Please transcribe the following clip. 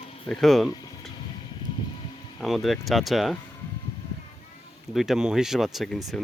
দেখুন, আমাদের এক চাচা দুইটা মহিষের বাচ্চা কিনছে।